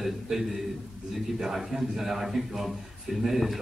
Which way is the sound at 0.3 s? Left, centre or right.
Centre.